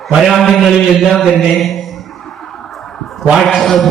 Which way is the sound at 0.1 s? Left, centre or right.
Centre.